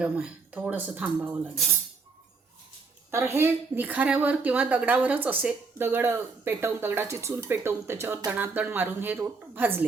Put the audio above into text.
गरम आहे, थोडंसं थांबावं लागेल. तर हे निखाऱ्यावर किंवा दगडावरच असे दगड पेटवून, दगडाची चूल पेटवून त्याच्यावर दणादण मारून हे रोट भाजले.